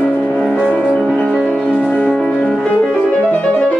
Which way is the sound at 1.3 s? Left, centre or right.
Left.